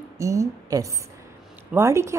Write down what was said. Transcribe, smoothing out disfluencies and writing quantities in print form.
வாடிக்கை.